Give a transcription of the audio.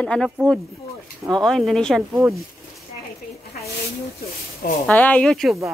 Ano food? Oo, Indonesian food. 係 YouTube。哦。係啊，YouTube 啊。